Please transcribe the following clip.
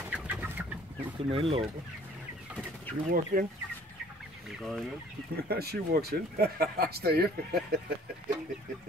Moet er maar inlopen. You walk in. You going in? She walks in. Stay here.